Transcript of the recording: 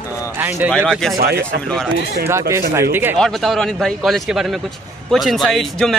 And भाई राकेश से मिलो, राकेश भाई, ठीक है। और बताओ रोनित भाई कॉलेज के बारे में कुछ इंसाइट्स जो मैं।